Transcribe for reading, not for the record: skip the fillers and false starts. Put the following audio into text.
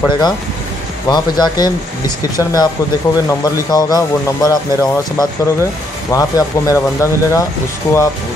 पड़ेगा। वहाँ पे जाके डिस्क्रिप्शन में आपको देखोगे नंबर लिखा होगा, वो नंबर आप मेरे ऑनर से बात करोगे, वहाँ पे आपको मेरा बंदा मिलेगा, उसको आप।